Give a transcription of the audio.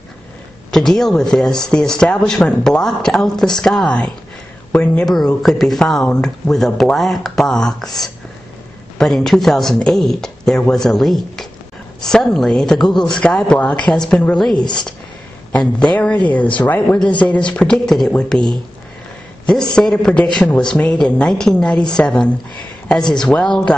To deal with this, the establishment blocked out the sky where Nibiru could be found with a black box. But in 2008, there was a leak. Suddenly, the Google Skyblock has been released, and there it is, right where the Zetas predicted it would be. This Zeta prediction was made in 1997, as is well